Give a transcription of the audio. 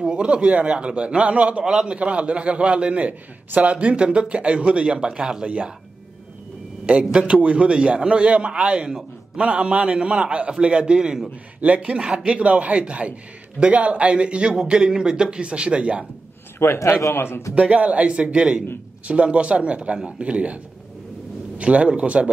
War dadku iyagaa naga caqli badan. Annagoo hadda colaadna kama hadlayno, wax kale kama hadlayne, salaadiintan dadka ay hodayaan baan ka hadlayaa. Eeg, dadka way hodayaan, annagoo iyaga ma caayayno, mana ammaanayno, mana aflagaadeynayno, laakiin xaqiiqdaa waxay tahay dagaal ayna iyagu gelaynin bay dabkiisa shidayaan. Way aad baa mahadsanta. Dagaal aysan gelaynin. Suldaan Goosaar miyaa taqaanaa ninka la yidhaahdo Suldaan Hebel Goosaar?